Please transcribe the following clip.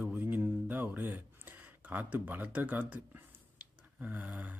ஒதுங்கி இருந்தால் ஒரே காற்று, பலத்த காற்று.